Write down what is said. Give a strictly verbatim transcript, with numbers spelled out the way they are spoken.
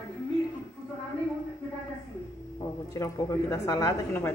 Ó, vou tirar um pouco aqui da salada, que não vai